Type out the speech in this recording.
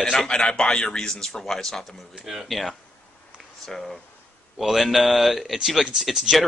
And I buy your reasons for why it's not the movie. Yeah. Yeah. So. Well, then it seems like it's